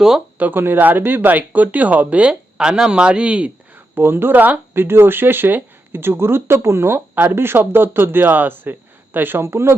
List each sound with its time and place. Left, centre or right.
0.3 s speech: right
3.9 s speech: right